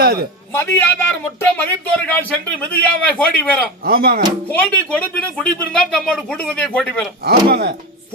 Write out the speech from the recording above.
மதியாதார் முற்ற மதித்தோர்கள் சென்று மிதியாவாய் கோடி பெறும். ஆமாங்க. கோடி கொடுப்பினும் குடிப்பிருந்தால் தம்மோடு கூடுவதே கோடி பெறும். ஆமாங்க.